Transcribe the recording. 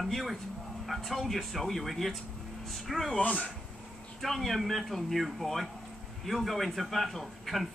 Knew it. I told you so, you idiot. Screw honor. Don your mettle, new boy. You'll go into battle.